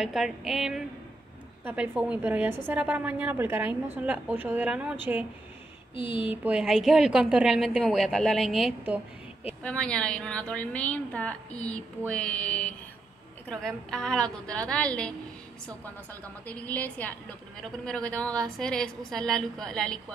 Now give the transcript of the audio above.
En papel foamy, pero ya eso será para mañana porque ahora mismo son las 8 de la noche y pues hay que ver cuánto realmente me voy a tardar en esto. Pues mañana viene una tormenta y pues creo que a las 2 de la tarde. So, cuando salgamos de la iglesia, lo primero que tengo que hacer es usar la licuadora.